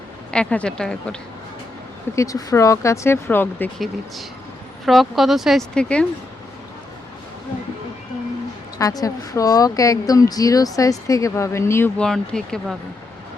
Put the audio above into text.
1000 টাকা করে। তো কিছু ফ্রক আছে, ফ্রক দেখিয়ে দিচ্ছি। ফ্রক কত সাইজ থেকে? আচ্ছা, ফ্রক একদম জিরো সাইজ থেকে পাবে, নিউ বর্ন থেকে পাবে।